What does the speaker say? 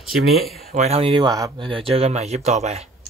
คลิปนี้ไว้เท่านี้ดีกว่าครับแล้วเดี๋ยวเจอกันใหม่คลิปต่อไป